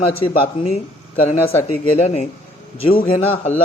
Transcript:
बातमी करण्यासाठी गेल्याने जीवघेणा हल्ला.